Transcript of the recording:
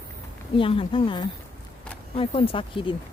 อิหยังหันทางหน้า ฮอยคนสักขี้ดิน